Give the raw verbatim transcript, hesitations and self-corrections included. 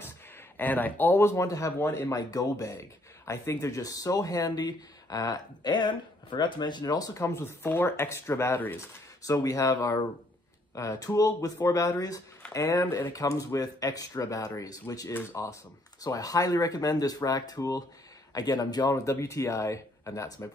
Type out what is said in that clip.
And I always want to have one in my go bag. I think they're just so handy. Uh, and I forgot to mention, it also comes with four extra batteries. So we have our uh, tool with four batteries, and it comes with extra batteries, which is awesome. So I highly recommend this rack tool. Again, I'm John with W T I, and that's my